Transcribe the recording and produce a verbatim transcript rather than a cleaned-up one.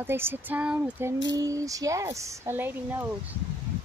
They sit down with their knees. Yes, a lady knows.